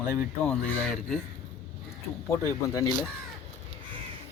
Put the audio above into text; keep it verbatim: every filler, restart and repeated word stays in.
மழை விட்டும் வந்து இதாக இருக்குது. போட்டு வைப்போம் தண்ணியில்.